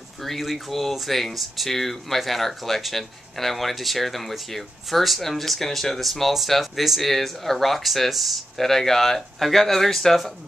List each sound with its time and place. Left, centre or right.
0.2 s speech: centre